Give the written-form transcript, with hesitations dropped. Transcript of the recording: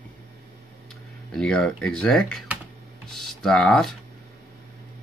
And you go exec start.